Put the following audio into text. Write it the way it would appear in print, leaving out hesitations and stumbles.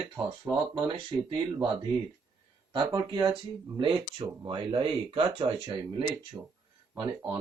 থ, স্লথ মানে শিথিল বা ধীর। তারপর কি আছে? ম্লেচ্ছ, ময়লায় একা চয় চয়, ম্লেচ্ছ মানে।